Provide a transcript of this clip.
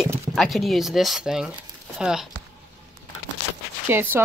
I could use this thing. Huh. Okay, so